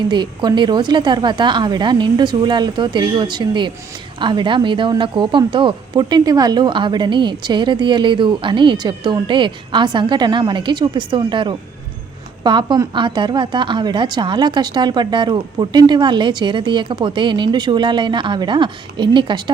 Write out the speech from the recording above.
కొన్ని రోజుల తర్వాత ఆవిడ నిండు శూలాలతో తిరిగి వచ్చింది. ఆవిడ మీద ఉన్న కోపంతో పుట్టింటి వాళ్ళు ఆవిడని చేరదీయలేదు అని చెప్తూ ఉంటే ఆ సంఘటన మనకి చూపిస్తూ ఉంటారు. పాపం ఆ తర్వాత ఆవిడ చాలా కష్టాలు పడ్డారు. పుట్టింటి వాళ్ళే చేరదీయకపోతే నిండు శూలాలైన ఆవిడ ఎన్ని కష్టాలు.